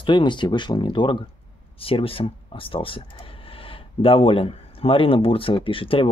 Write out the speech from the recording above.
Стоимости вышло недорого. Сервисом остался доволен. Марина Бурцева пишет.